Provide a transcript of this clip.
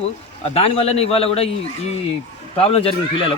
దానివల్లనే ఇవాళ కూడా ఈ ప్రాబ్లం జరిగింది పిల్లలకు.